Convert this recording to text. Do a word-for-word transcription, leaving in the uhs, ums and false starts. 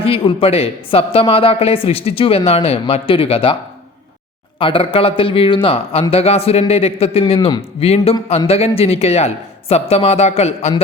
ഉൾപ്പെടെ സപ്തമാതാക്കളെ സൃഷ്ടിച്ചുവെന്നാണ് മറ്റൊരു കഥ. അടർക്കളത്തിൽ വീഴുന്ന അന്ധകാസുരന്റെ രക്തത്തിൽ നിന്നും വീണ്ടും അന്ധകൻ ജനിക്കയാൽ സപ്തമാതാക്കൾ അന്ധ.